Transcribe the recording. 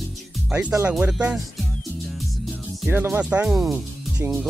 Ahí está la huerta. Mira nomás, tan chingón.